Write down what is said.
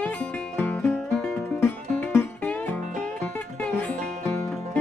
(no speech)